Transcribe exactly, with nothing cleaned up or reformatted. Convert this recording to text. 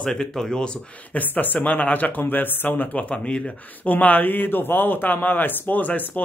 E vitorioso. Esta semana haja conversão na tua família. O marido volta a amar a esposa, a esposa.